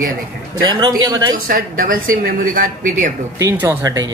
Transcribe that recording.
ये देखें। RAM ROM क्या बताई? 64 double SIM memory card PT approve. 364 है।